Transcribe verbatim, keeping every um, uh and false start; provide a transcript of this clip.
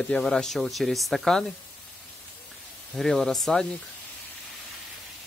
Я выращивал через стаканы, грел рассадник.